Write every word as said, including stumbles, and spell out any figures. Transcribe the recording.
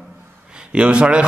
یو سړی.